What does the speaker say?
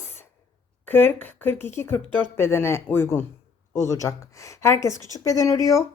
40, 42, 44 bedene uygun olacak. Herkes küçük beden örüyor.